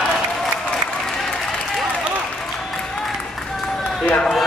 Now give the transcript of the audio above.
两。